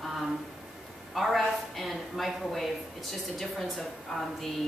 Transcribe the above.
RF and microwave, it's just a difference on the